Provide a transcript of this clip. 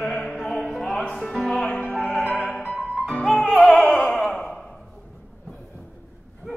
Ah!